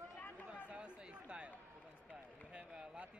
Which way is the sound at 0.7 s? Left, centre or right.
Centre.